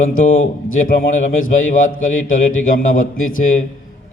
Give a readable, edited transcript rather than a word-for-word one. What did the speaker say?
પરંતુ જે પ્રમાણે રમેશભાઈ વાત કરી, તરેટી ગામના વતની છે.